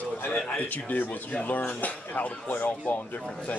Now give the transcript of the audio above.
That you did was you learned how to play off ball and different things.